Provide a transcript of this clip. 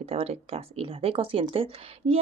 Pitagóricas y las decocientes, y